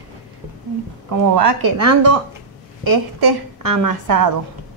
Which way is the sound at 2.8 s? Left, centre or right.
Right.